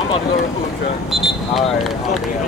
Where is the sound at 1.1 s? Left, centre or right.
Centre.